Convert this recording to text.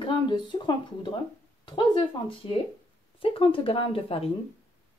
G de sucre en poudre, 3 œufs entiers, 50 g de farine.